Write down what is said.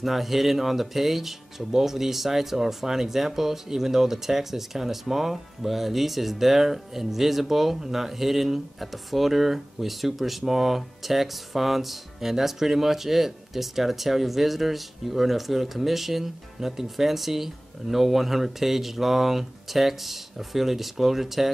Not hidden on the page. So both of these sites are fine examples, even though the text is kind of small, but at least it's there and visible, not hidden at the footer with super small text fonts. And that's pretty much it. Just got to tell your visitors you earn an affiliate commission, nothing fancy, no 100-page long text, affiliate disclosure text.